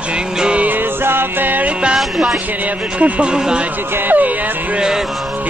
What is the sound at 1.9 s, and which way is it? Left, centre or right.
Music, centre.